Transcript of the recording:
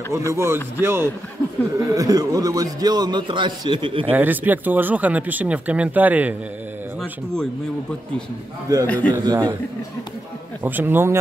Он его сделал на трассе. Респект, уважуха, напиши мне в комментарии. Знак твой, мы его подпишем. Да. В общем, ну у меня.